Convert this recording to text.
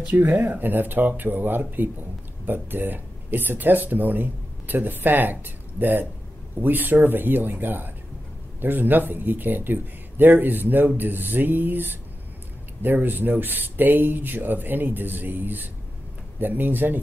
You have. And I've talked to a lot of people, but it's a testimony to the fact that we serve a healing God. There's nothing he can't do. There is no disease, there is no stage of any disease that means anything.